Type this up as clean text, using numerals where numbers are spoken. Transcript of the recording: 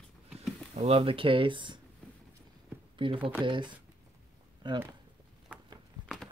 I love the case. Beautiful case. Oh.